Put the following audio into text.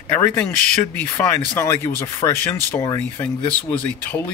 Everything should be fine. It's not like it was a fresh install or anything. This was a totally